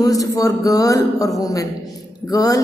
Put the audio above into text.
Used for girl or woman. Girl.